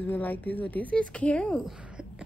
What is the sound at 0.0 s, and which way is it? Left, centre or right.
A woman's voice, centre.